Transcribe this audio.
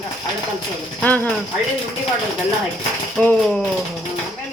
ಹಳ್ಳ ಕಲ್ಸೋದು. ಹಾಂ ಹಾಂ ಹಳ್ಳಿ ಉಂಡಿ ಮಾಡೋದು ಬೆಲ್ಲ ಹಾಕಿ. ಓ. ಆಮೇಲೆ.